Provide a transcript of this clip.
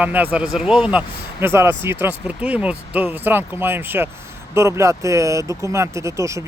Не зарезервована. Ми зараз її транспортуємо. Зранку маємо ще доробляти документи для того, щоб